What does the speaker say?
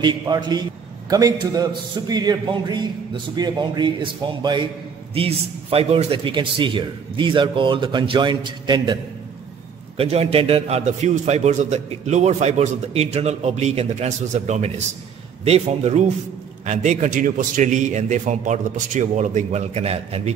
Oblique partly. Coming to the superior boundary, the superior boundary is formed by these fibers that we can see here. These are called the conjoint tendon. Conjoint tendon are the fused fibers of the lower fibers of the internal oblique and the transverse abdominis. They form the roof and they continue posteriorly and they form part of the posterior wall of the inguinal canal. And we